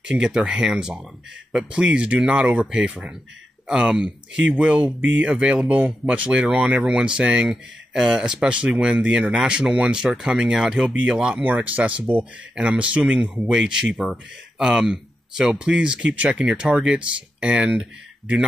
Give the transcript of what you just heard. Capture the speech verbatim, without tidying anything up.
can get their hands on him. But please do not overpay for him. Um, he will be available much later on, everyone's saying, uh, especially when the international ones start coming out. He'll be a lot more accessible, and I'm assuming way cheaper. Um, so please keep checking your targets and do not.